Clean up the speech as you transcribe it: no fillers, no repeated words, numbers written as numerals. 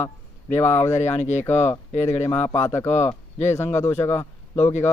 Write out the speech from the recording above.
देवा अवतरे आणखी एक येतगडे महापातक जे संघदोषक लौकिक.